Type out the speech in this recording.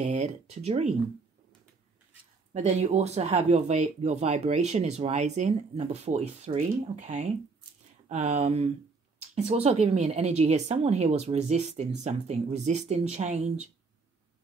To dream. But then you also have your vibration is rising, number 43, okay. It's also giving me an energy here. Someone here was resisting something, resisting change.